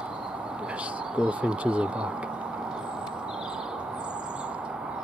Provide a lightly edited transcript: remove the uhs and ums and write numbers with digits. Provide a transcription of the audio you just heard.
Yes, the goldfinches are back.